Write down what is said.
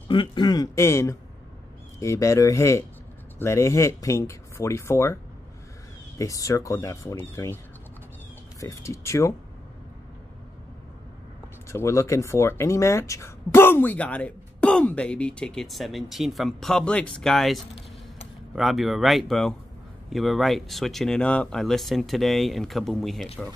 In. It better hit. Let it hit, pink. 44. They circled that 43. 52. So we're looking for any match. Boom, we got it. Boom, baby. Ticket 17 from Publix, guys. Rob, you were right, bro. You were right. Switching it up. I listened today, and kaboom, we hit, bro.